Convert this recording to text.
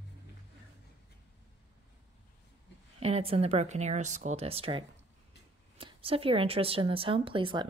And it's in the Broken Arrow School District. So if you're interested in this home, please let me